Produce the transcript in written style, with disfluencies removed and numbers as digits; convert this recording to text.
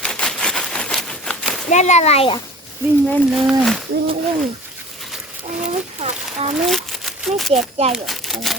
เล่นอะไรอ่ะ วิ่งเล่นเลย วิ่งเล่น อันนี้หักตาไม่เสียใจอ่ะ